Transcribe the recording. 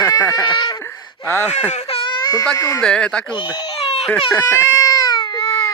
아, 손 닦으면 돼, 닦으면 돼.